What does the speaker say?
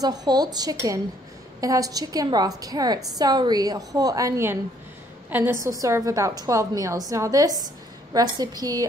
A whole chicken. It has chicken broth, carrots, celery, a whole onion, and this will serve about 12 meals. Now this recipe